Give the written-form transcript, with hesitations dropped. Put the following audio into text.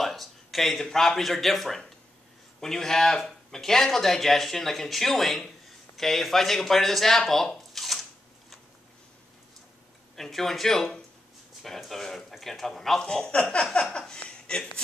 Okay, the properties are different. When you have mechanical digestion, like in chewing, okay, if I take a bite of this apple and chew and chew, I can't talk my mouth full. It